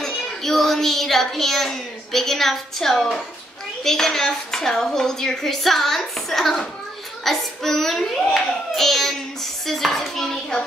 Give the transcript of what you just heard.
You will need a pan big enough to hold your croissants, a spoon, and scissors if you need help.